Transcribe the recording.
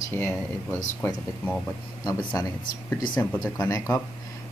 Here it was quite a bit more, but notwithstanding, it's pretty simple to connect up.